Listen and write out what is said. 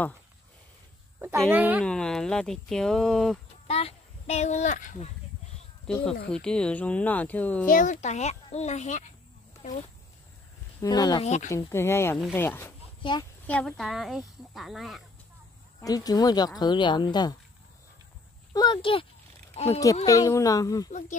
Cái nó mà lo thì chiếu. Tôi có khử tôi dùng nó thôi. Nó là khử tiền cơ hay làm đây ạ. Tôi chỉ mua cho khử rồi làm thôi. Mua kia bê luôn nó.